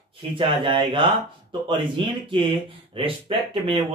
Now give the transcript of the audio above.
खींचा जाएगा तो ओरिजिन के रिस्पेक्ट में वो।